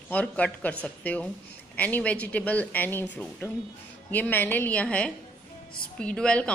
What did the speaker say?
और कट कर सकते हो। Any vegetable, any fruit. ये मैंने लिया है स्पीडवेल।